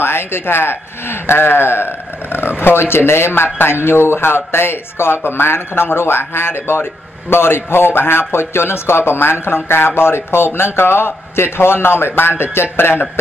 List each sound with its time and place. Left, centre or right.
0.0 s speech: left
2.3 s speech: left